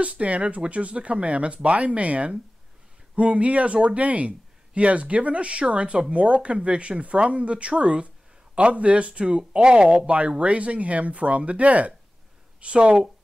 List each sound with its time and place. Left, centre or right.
0.0 s speech: right